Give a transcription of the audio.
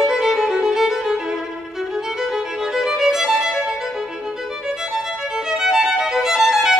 (no speech)